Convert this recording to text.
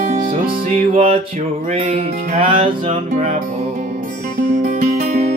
So see what your rage has unraveled.